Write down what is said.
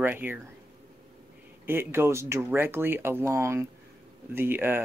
Right here. It goes directly along the